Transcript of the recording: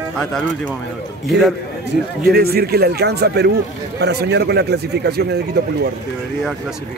Hasta el último minuto. Quiere decir que le alcanza a Perú para soñar con la clasificación en el quinto lugar. Debería clasificar.